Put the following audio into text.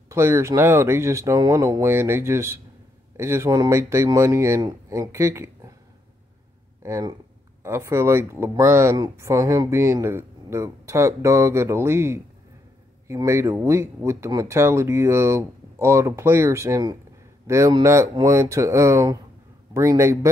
Players now, they just don't want to win. They just want to make their money and kick it. And I feel like LeBron, from him being the top dog of the league, he made it weak with the mentality of all the players and them not wanting to bring their best.